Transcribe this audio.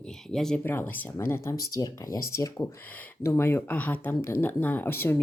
Я зібралася, в мене там стірка. Я стірку думаю, ага, там на о 7.